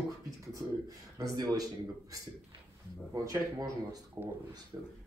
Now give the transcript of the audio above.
Купить, который разделочник, допустим. Да. Начать можно с такого велосипеда.